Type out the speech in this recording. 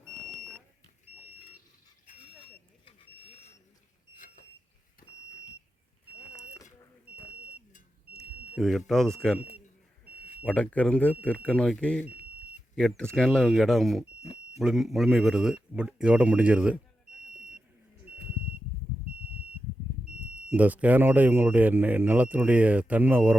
இது 8வது ஸ்கேன். வடக்கிருந்து தெற்க நோக்கி 8 ஸ்கேனில் இவங்க இடம் முழுமை பெறுது. இதோட முடிஞ்சிருது. இந்த ஸ்கேனோட இவங்களுடைய நிலத்தினுடைய தன்மை.